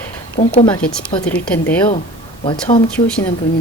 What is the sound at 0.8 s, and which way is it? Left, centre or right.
Speech, centre.